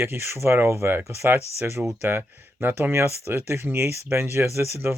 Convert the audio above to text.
Jakieś szuwarowe, kosaćce żółte. Natomiast tych miejsc będzie zdecydowanie.